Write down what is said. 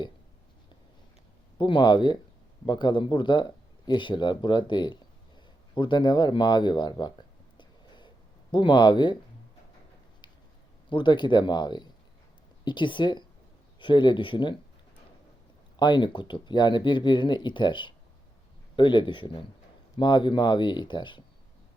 Bu mavi, bakalım burada yeşil var, burada değil. Burada ne var? Mavi var bak. Bu mavi, buradaki de mavi. İkisi şöyle düşünün. Aynı kutup. Yani birbirini iter. Öyle düşünün. Mavi maviyi iter.